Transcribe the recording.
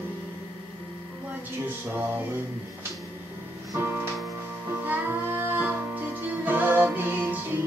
What you saw in me. How did you love me?